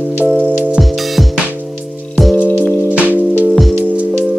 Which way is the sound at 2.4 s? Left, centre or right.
Right.